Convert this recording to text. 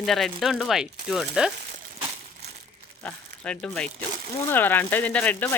ഇതിന്റെ റെഡും ഉണ്ട്, വൈറ്റും ഉണ്ട്. റെഡും വൈറ്റും മൂന്ന് കളറാണ് കേട്ടോ. ഇതിന്റെ റെഡും.